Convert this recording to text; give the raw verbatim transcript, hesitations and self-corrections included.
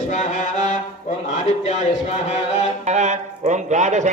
స్వాహ. ఓం ఆదిత్యాయ స్వాహ. ఓం ద్వాదశ.